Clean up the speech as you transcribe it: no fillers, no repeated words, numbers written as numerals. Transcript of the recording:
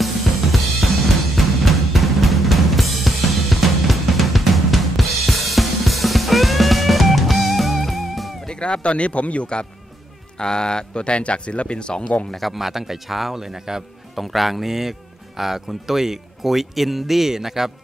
สวัสดีครับตอนนี้ผมอยู่กับ ตัวแทนจากศิลปิน2วงนะครับมาตั้งแต่เช้าเลยนะครับตรงกลางนี้ คุณตุ้ยกุยอินดี้นะครับ